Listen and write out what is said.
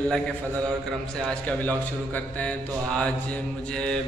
अल्लाह के फ़ज़ल और करम से आज का व्लॉग शुरू करते हैं। तो आज मुझे